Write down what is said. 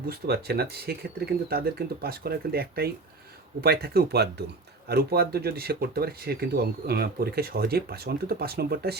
বুঝতে পারছে না, সেক্ষেত্রে কিন্তু তাদের কিন্তু পাশ করার কিন্তু একটাই উপায় থাকে, উপপাদ্য। আর উপপাদ্য যদি সে করতে পারে, সে কিন্তু পরীক্ষায় সহজেই পাস, অন্তত 5 নম্বরটা।